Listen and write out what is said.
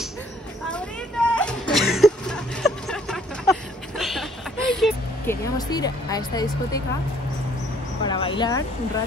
Queríamos ir a esta discoteca para bailar un rato.